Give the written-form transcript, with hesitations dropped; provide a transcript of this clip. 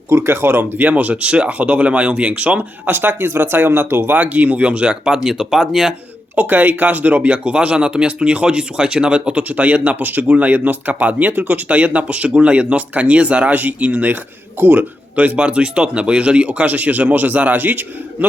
Kurkę chorą, dwie, może trzy, a hodowlę mają większą. Aż tak nie zwracają na to uwagi, mówią, że jak padnie, to padnie. Okej, każdy robi jak uważa, natomiast tu nie chodzi, słuchajcie, nawet o to, czy ta jedna poszczególna jednostka padnie, tylko czy ta jedna poszczególna jednostka nie zarazi innych kur. To jest bardzo istotne, bo jeżeli okaże się, że może zarazić, no